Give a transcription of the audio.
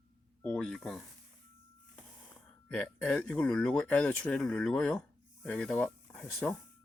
520. 예, 이걸 누르고 add trail을 누르고요. 여기다가 해서.